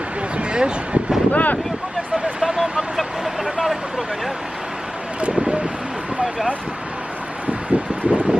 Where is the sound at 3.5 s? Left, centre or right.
Centre.